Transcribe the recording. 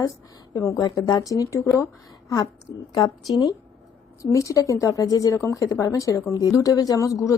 এবং কয়েকটা দারচিনির টুকরো, হাফ কাপ চিনি। মিষ্টিটা কিন্তু আপনারা যে যেরকম খেতে পারবেন সেরকম দিয়ে 2 টেবিল চামচ গুঁড়ো।